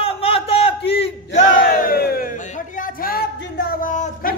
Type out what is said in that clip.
माता की जय। खटिया छाप जिंदाबाद।